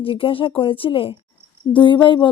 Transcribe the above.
জিজ্ঞাসা করেছিলে? দুই ভাই।